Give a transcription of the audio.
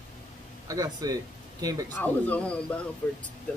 I got sick. Came back to school. I was at home by her for the